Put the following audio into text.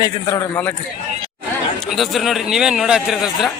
ಐತಿ ಅಂತ ನೋಡ್ರಿ ಮಾಲಕ್ರಿ. ದೋಸ್ತರು ನೋಡ್ರಿ, ನೀವೇನ್ ನೋಡತ್ತೀರಿ ದೋಸ್ತರ.